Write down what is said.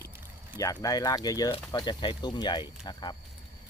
อยากได้รากเยอะๆ ก็จะใช้ตุ้มใหญ่นะครับ